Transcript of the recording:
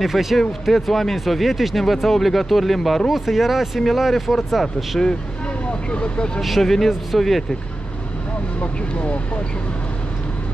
Ne făceau toți oameni sovietici, ne învățau obligatoriu limba rusă, era asimilare forțată și șovinism sovietic. Am acces la o afacere.